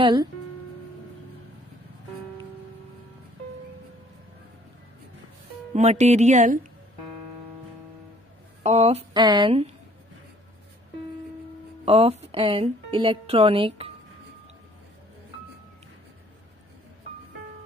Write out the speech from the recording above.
Material of an electronic.